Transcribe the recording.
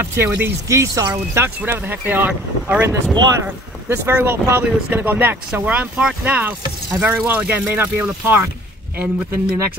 Here where these geese are, or ducks, whatever the heck they are, are in this water. This very well probably is going to go next. So where I'm parked now, I very well, again, may not be able to park and within the next